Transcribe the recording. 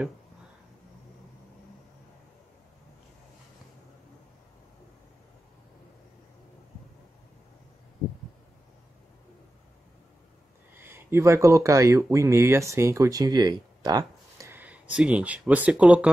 E vai colocar aí o e-mail e a senha que eu te enviei, tá? Seguinte, você colocando